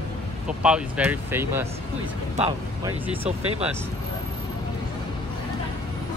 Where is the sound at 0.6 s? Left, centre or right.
Centre.